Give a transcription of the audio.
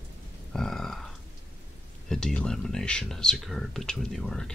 Ah, a delamination has occurred between the